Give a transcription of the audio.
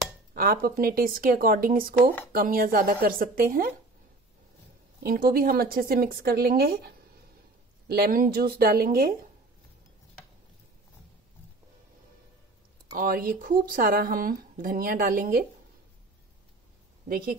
आप अपने टेस्ट के अकॉर्डिंग इसको कम या ज़्यादा कर सकते हैं। इनको भी हम अच्छे से मिक्स कर लेंगे। लेमन जूस डालेंगे और ये खूब सारा हम धनिया डालेंगे। देखिए।